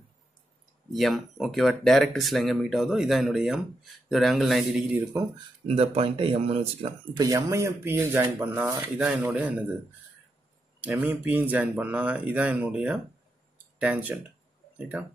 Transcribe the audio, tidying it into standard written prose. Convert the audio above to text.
M, ஓகேவா? டைரக்ட்ரிக்ஸில் எங்கே meet ஆகுதோ இதான் என்னுடைய எம். இதோட ஆங்கிள் 90 டிகிரி இருக்கும். இந்த பாயிண்ட்டை எம்னு வச்சுக்கலாம். இப்போ எம்ஐயும் பியும் ஜாயின் பண்ணால் இதான் என்னுடைய என்னது? எம்ஐயும் பியும் ஜாயின் பண்ணால் இதான் என்னுடைய டேஞ்சன்ட், ரைட்டா?